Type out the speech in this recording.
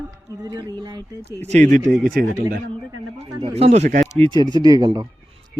ഇതൊരു റീലായിട്ട് ചെയ്തിട്ടുണ്ട്. നമുക്ക് കണ്ടപ്പോൾ സന്തോഷം. ഈ ചെടിച്ചട്ടിയൊക്കെ കണ്ടോ?